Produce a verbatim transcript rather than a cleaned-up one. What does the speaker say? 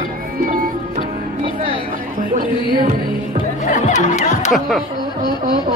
What do you mean?